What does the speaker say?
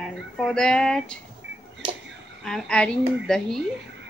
And for that I'm adding dahi.